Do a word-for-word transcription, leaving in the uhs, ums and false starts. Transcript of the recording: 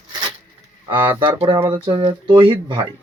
আর তারপরে আমাদের চলে তৌহিদ ভাই।